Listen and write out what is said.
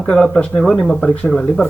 ಅಂಕಗಳ ಪ್ರಶ್ನೆಗಳು ನಿಮ್ಮ ಪರೀಕ್ಷೆಗಳಲ್ಲಿ ಬರ್ತವೆ.